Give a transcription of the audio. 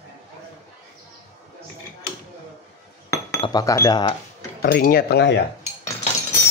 Apakah ada ringnya tengah ya?